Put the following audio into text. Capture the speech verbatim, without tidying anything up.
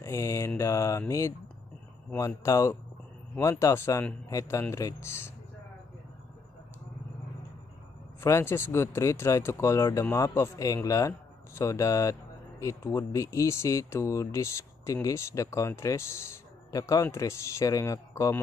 In the mid one thousand eight hundreds. Francis Guthrie tried to color the map of England so that it would be easy to distinguish the countries, the countries sharing a common.